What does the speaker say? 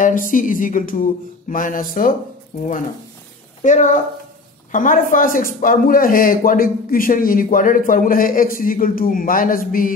And c is equal to minus 1। फिर हमारे पास एक फार्मूला है क्वाड्रेटिक इक्वेशन यानी क्वाड्रेटिक फार्मूला है x is equal to minus b।